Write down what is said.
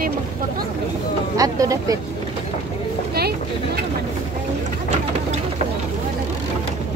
Ato dapit. Okay.